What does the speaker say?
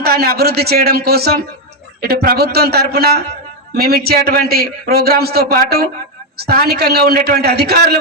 ప్రాంతాన్ని అభివృద్ధి చేయడం కోసం ఇటు ప్రభుత్వం తరపున మేము ఇచ్చేటువంటి ప్రోగ్రామ్స్ తో పాటు స్థానికంగా ఉండేటువంటి అధికారులు.